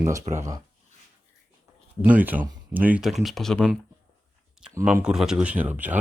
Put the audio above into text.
Sprawa. No i co? No i takim sposobem mam kurwa czegoś nie robić. Ale